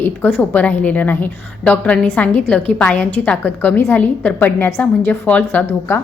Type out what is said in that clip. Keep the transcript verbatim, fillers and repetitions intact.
इतकं सोपं राहिलेलं नाही. डॉक्टरांनी सांगितलं की पायांची ताकद कमी झाली तर पडण्याचा म्हणजे फॉलचा धोका.